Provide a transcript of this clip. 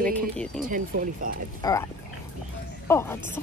Bit confusing. 10:45. All right. Oh, it's